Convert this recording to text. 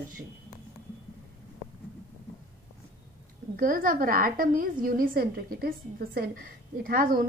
Girls, our atom is unicentric. It is the it has only